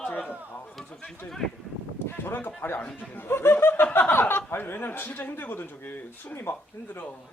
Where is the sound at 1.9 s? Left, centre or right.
Left.